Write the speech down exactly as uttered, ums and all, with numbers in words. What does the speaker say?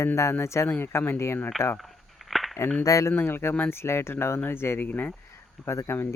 എന്താണെന്ന് വെച്ചാൽ നിങ്ങൾ കമൻറ്റ് ചെയ്യണം കേട്ടോ. എന്തായാലും നിങ്ങൾക്ക് മനസ്സിലായിട്ടുണ്ടാവുമെന്ന് വിചാരിക്കണേ. അപ്പോൾ അത് കമൻറ്റ്.